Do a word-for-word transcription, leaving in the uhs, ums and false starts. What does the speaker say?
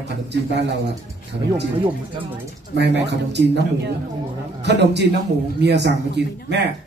ขนมจีนบ้านเราอะขนมจีน ไม่ไม่ขนมจีนน้ำหมู ขนมจีนน้ำหมูเมียสั่งมากินแม่。